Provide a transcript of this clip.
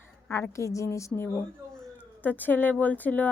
আর কি জিনিস নিব। তো ছেলে বলছিল।